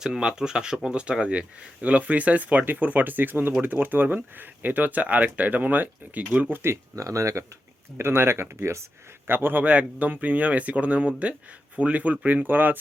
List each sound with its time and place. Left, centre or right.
0.0 s speech: centre
6.9 s speech: right
7.9 s speech: right
9.2 s speech: right